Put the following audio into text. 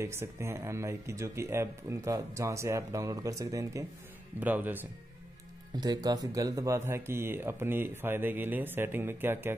देख सकते हैं MI की, जो कि ऐप उनका जहाँ से ऐप डाउनलोड कर सकते हैं इनके ब्राउज़र से। तो ये काफ़ी गलत बात है कि ये अपनी फ़ायदे के लिए सेटिंग में क्या क्या।